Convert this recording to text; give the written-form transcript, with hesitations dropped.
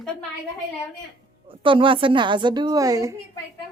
ต้นไม้ไว้ให้แล้วเนี่ย ต้นวาสนาซะด้วย พี่ไปต